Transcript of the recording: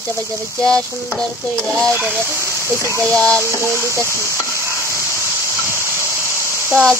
বাইজা বাইজা সুন্দর কইরা এটারে এসে যাইয়া লই লইতাছি। তো।